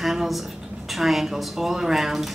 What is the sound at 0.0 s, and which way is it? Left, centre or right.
Speech, centre.